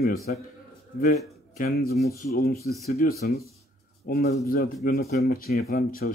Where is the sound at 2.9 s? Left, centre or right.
Left.